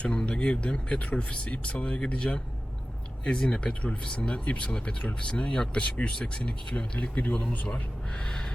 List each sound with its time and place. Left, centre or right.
0.0 s speech: left
8.2 s gasp: centre